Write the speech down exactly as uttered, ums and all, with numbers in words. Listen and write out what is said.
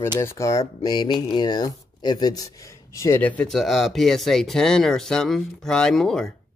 For this card, maybe, you know. If it's, shit, if it's a, a P S A ten or something, probably more.